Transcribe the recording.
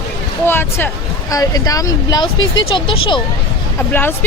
ও আচ্ছা, আর দাম blouse piece দিয়ে 1400, আর ব্লাউজ।